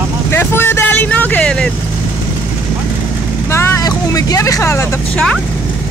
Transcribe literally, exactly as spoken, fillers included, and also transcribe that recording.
מאיפה הוא יודע לנהוג, הילד? מה, איך הוא מגיע בכלל לדוושה?